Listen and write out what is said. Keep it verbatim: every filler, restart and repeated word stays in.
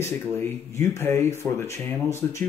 Basically, you pay for the channels that you